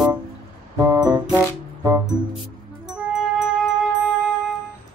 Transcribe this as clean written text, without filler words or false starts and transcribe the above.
(no speech)